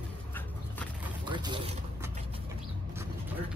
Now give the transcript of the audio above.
Work it. Work.